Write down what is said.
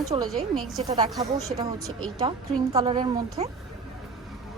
চলে যাই, নেক্সট যেটা দেখাবো সেটা হচ্ছে এইটা ক্রিম কালারের মধ্যে।